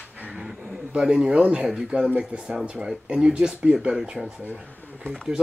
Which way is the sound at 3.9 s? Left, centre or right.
Centre.